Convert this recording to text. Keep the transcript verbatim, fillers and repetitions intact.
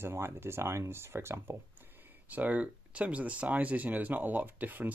And like the designs, for example. So in terms of the sizes, you know, there's not a lot of difference.